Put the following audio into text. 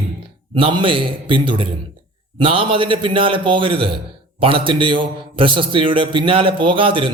നമ്മെ പിന്തുടരും. നാം അതിന്റെ പിന്നാലെ പോകരുത്. പണത്തിന്റെയോ പ്രശസ്തിയുടെ പിന്നാലെ പോകാതിരുന്ന.